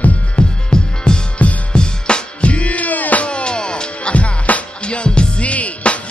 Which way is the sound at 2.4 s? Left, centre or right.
Left.